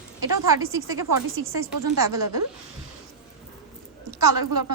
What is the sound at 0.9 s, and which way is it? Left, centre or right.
Speech, right.